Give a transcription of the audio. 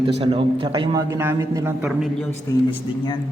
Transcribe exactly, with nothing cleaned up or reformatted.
Dito sa loob. Tsaka yung mga ginamit nilang tornilyo, stainless din yan.